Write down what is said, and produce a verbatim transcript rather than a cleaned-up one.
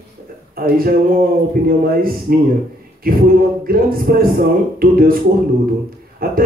Aí já é uma opinião mais minha, que foi uma grande expressão do Deus cornudo. Até